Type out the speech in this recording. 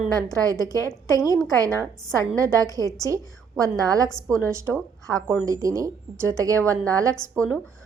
ನಂತರ ಇದಕ್ಕೆ ತೆಂಗಿನಕಾಯಿನ ಸಣ್ಣದಾಗಿ ಹೆಚ್ಚಿ ಒಂದು 4 ಸ್ಪೂನಷ್ಟು ಹಾಕ್ಕೊಂಡಿದ್ದೀನಿ. ಜೊತೆಗೆ ಒಂದು 4 ಸ್ಪೂನು.